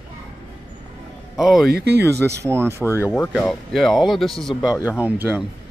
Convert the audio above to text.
Oh, you can use this flooring for your workout. Yeah, all of this is about your home gym.